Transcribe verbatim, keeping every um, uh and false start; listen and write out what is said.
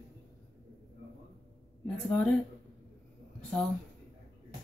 That's about it. So.